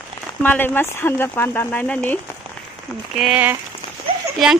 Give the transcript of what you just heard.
Malaima sanja panda nainani. Hingke yang.